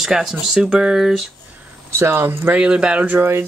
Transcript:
Got some supers, some regular battle droids.